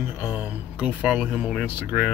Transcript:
Go follow him on Instagram.